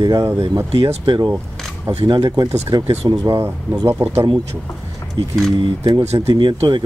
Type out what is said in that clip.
Llegada de Matías, pero al final de cuentas creo que eso nos va a aportar mucho y que tengo el sentimiento de que